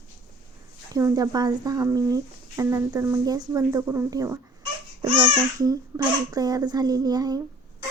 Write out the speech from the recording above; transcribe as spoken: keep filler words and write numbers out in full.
ठेवून द्या पाच दहा मिनिट आणि नंतर मग गॅस बंद करून ठेवा. तर बघा, ही भाजी तयार झालेली आहे.